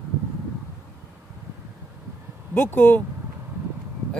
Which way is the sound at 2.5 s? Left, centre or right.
Left.